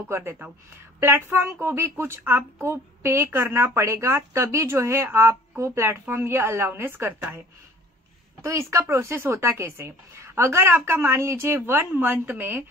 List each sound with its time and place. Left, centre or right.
0.1 s a woman's voice: right
8.4 s a woman's voice: right